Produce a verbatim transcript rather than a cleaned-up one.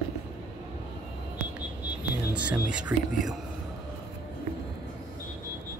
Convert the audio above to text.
And semi-street view.